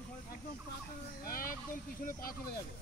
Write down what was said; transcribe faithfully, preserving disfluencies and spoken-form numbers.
একদম একদম পিছনে পা চলে যাবে।